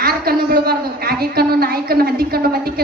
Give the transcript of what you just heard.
ಯಾರ ಕಣ್ಣು ಬೀಳಬಾರ್ದು, ಕಾಗೆ ಕಣ್ಣು, ನಾಯಿ ಕಣ್ಣು, ಹಂದಿ ಕಣ್ಣು, ಮಂದಿ ಕಣ್ಣು.